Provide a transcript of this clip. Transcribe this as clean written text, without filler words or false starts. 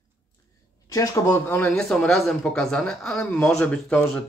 Ciężko, bo one nie są razem pokazane, ale może być to, że